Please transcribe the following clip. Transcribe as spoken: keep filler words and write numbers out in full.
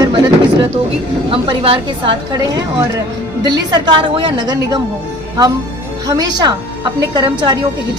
मदद की जरूरत होगी, हम परिवार के साथ खड़े हैं। और दिल्ली सरकार हो या नगर निगम हो, हम हमेशा अपने कर्मचारियों के हित।